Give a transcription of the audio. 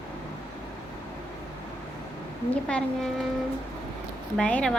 இங்கே பாருங்க, பைரவா.